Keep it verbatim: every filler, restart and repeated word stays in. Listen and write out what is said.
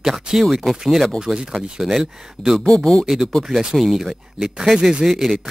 Quartier où est confinée la bourgeoisie traditionnelle, de bobos et de population immigrée. Les très aisés et les